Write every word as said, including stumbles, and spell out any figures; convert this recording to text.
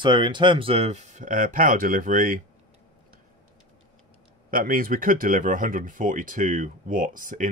So in terms of uh, power delivery, that means we could deliver a hundred and forty-two watts in.